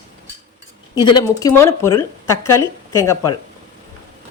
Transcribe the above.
இதில் முக்கியமான பொருள் தக்காளி, தேங்காய் பால்.